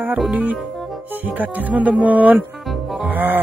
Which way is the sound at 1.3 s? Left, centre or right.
Right.